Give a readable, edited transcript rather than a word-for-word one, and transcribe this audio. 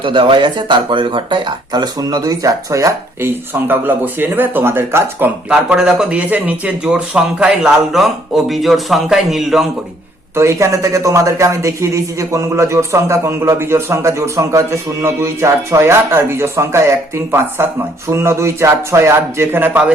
তো দেওয়াই আছে, তারপরের ঘরটায় 8। তাহলে 0 2 4 6 8 এই সংখ্যাগুলো বসিয়ে নেবে, তোমাদের কাজ কমপ্লিট। তারপরে দেখো দিয়েছে নিচে জোড় সংখ্যায় লাল রং ও বিজোড় সংখ্যায় নীল রং করি। তো এখানে থেকে তোমাদেরকে আমি দেখিয়ে দিয়েছি যে কোনগুলো জোড় সংখ্যা, কোনগুলো বিজোড় সংখ্যা। জোড় সংখ্যা হচ্ছে 0 2 4 6 8 আর বিজোড় সংখ্যা 1 3 5 7 9। 0 2 4 6 8 যেখানে পাবে।